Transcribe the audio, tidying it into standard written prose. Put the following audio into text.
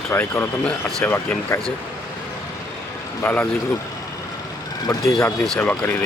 Try કરો તમે, આ સેવા કેમ થાય છે. બાલાજી ગ્રુપ બધી જાતની સેવા કરી રહી.